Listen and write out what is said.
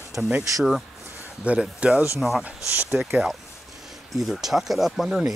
to make sure that it does not stick out. Either tuck it up underneath.